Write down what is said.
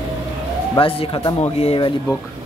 बस जी ख़त्म हो गई है ये वाली बुक।